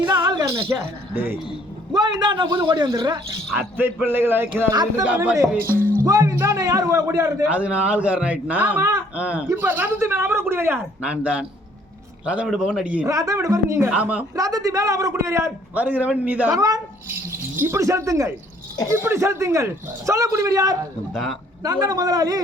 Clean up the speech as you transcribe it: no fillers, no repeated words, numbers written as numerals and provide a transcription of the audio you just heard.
தான் ஆள்காரனாச்சே. டேய், கோவிந்தா நான் போது ஓடி வந்துடுறேன். அத்தை பிள்ளைகள் அழைக்கிறார்கள் என்று அத்தை பிள்ளை காப்பாற்றுவேன். கோவிந்தா நான் யார் ஓடியாருது? அது நான் ஆள்காரன் ஆயிட்டனா? ஆமா. ஆ. இப்ப ரதத்து மேல அமரக்கூடியவர் யார்? நான் தான் ரதம் விடுபவன் அடியேன். ரதம் விடுபவர் நீங்க. ஆமா. ரதத்து மேல அமரக்கூடியவர் யார்? வருகிறவன் நீதான். பகவான் இப்படி செலுத்துங்கள், இப்படி செலுத்துங்கள் சொல்லக்கூடியவர் யார்? தான். நான் தானே முதலாளி.